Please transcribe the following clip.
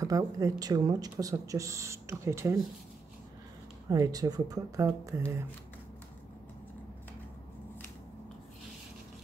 About with it too much because I've just stuck it in. Right, so if we put that there.